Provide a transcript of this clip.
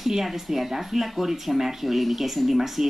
Χιλιάδες τριαντάφυλλα, κορίτσια με αρχαιοελληνικές ενδυμασίες.